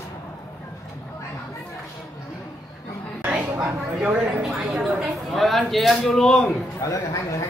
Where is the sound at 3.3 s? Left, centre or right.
Centre.